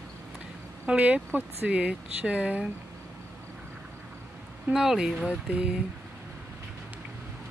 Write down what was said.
Lijepo cvijeće na livadi.